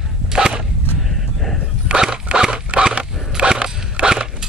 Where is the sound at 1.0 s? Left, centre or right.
Centre.